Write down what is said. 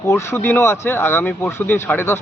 পরশু দিনও আছে, আগামী পরশু দিন 10:30।